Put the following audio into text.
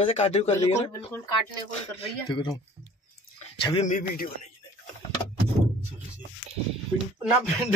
वैसे काट कर रही है ना? बिल्कुल काटने को कर रही है। देखो तुम छवि में वीडियो बनाई है ना।